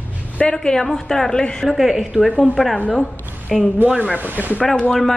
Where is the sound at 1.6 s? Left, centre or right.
Centre.